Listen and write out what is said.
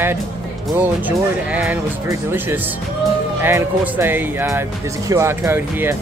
We all enjoyed and it was very delicious. And of course, there's a QR code here.